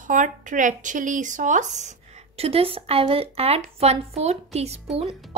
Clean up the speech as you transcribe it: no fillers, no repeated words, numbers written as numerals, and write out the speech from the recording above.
Hot red chili sauce. To this I will add 1/4 teaspoon